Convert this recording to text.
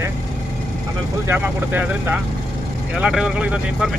ಆಮೇಲೆ full jam ಆಗ್ಬಿಡುತ್ತೆ. ಅದರಿಂದ ಎಲ್ಲ ಡ್ರೈವರ್ಗಳು ಇದೊಂದು ಇನ್ಫಾರ್ಮೇಷನ್.